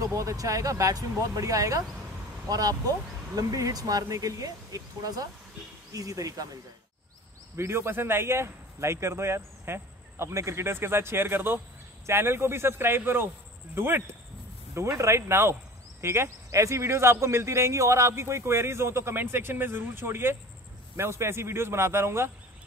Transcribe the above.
बहुत अच्छा आएगा, बैट स्विंग बहुत बढ़िया आएगा और आपको लंबी हिट्स मारने के लिए एक थोड़ा सा इजी तरीका मिल जाएगा। वीडियो पसंद आई है लाइक कर दो यार, है अपने क्रिकेटर्स के साथ शेयर कर दो, चैनल को भी सब्सक्राइब करो, do it right now, ठीक है। ऐसी वीडियोस आपको मिलती रहेंगी और आपकी कोई क्वेरीज हो तो कमेंट सेक्शन में जरूर छोड़िए, मैं उस पर ऐसी वीडियोस बनाता रहूंगा।